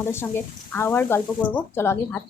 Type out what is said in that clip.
সঙ্গে আবার গল্প করব। চলো আগে ভাত।